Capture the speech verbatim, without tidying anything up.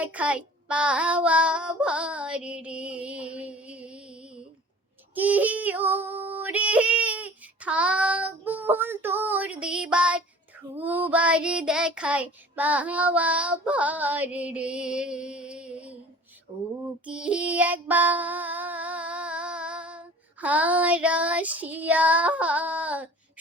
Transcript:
দেখাই পাওয়া ভার রে। কি ওরে থাক বল তোর দিবার থুবার দেখায় পাওয়া ভার রে। ও কি একবার হারাশিয়া।